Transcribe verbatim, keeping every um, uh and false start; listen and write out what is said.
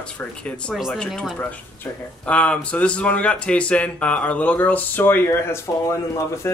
For a kid's electric Where's the new one? toothbrush. It's right here. Um, so this is one we got Tayson. Uh, our little girl Sawyer has fallen in love with it.